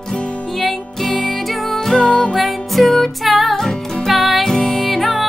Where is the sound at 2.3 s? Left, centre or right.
Centre.